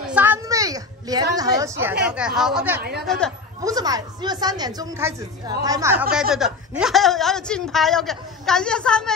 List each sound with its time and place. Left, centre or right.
0.1 s a sound: centre
1.6 s speech: centre
2.8 s speech: right
3.1 s speech: centre
3.6 s speech: centre